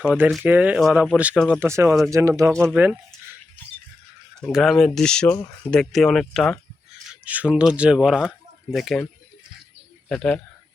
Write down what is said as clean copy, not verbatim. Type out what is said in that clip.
ওদেরকে ওরা পরিষ্কার করতেছে, ওদের জন্য দোয়া করবেন। গ্রামের দৃশ্য দেখতে অনেকটা সৌন্দর্যে ভরা, দেখেন এটা।